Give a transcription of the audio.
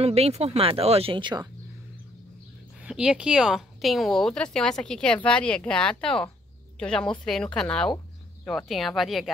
Bem formada, ó, gente, ó. E aqui, ó, tenho outras. Tem essa aqui que é variegata, ó, que eu já mostrei no canal. Ó, tem a variegata.